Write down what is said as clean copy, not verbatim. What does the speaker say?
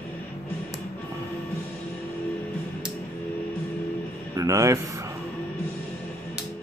Your knife.